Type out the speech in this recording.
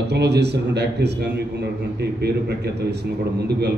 గతంలో చేసినటువంటి యాక్టివ్స్ కానీ మీకు ఉన్నటువంటి పేరు ప్రఖ్యాత విషయంలో కూడా ముందుకు.